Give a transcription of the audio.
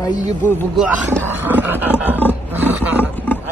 一步不过。